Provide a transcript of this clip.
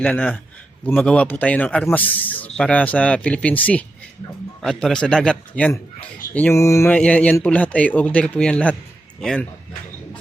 Na gumagawa po tayo ng armas para sa Philippine Sea at para sa dagat. Yan. Yan po lahat ay order po yan lahat. Yan.